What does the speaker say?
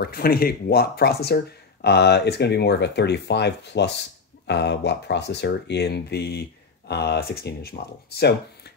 28 watt processor. It's going to be more of a 35 plus watt processor in the 16-inch model. So.